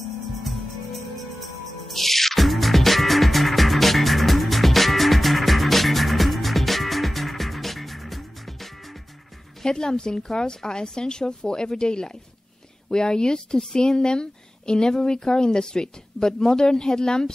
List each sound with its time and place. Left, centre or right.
1.1 s music: centre
9.7 s a woman's voice: left